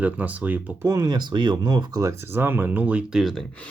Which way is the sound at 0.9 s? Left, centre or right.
Right.